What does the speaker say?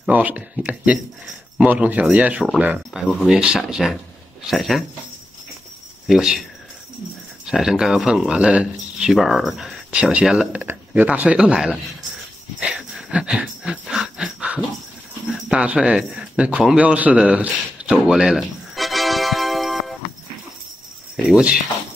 哦，冒充小的鼹鼠呢？白不旁边闪闪闪闪，哎呦我去！闪闪刚要碰，完了菊宝抢先了，哎呦，大帅又来了！大帅那狂飙似的走过来了，哎呦我去！